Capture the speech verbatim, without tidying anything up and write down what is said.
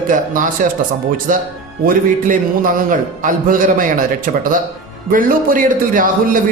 നാശനഷ്ടം സംഭവിച്ചത്. ഒരു വീട്ടിലെ മൂന്നംഗങ്ങൾ അത്ഭുതകരമായാണ് രക്ഷപ്പെട്ടത്. വെള്ളൂപ്പുരയിടത്തിൽ രാഹുലിന്റെ.